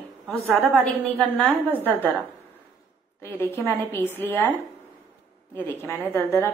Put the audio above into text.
बहुत ज़्यादा बारीक नहीं करना है, बस दरदरा। तो ये देखिए मैंने पीस लिया है। ये देखिए मैंने दरदरा।